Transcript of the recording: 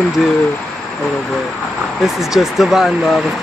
Do a little bit. This is just divine love.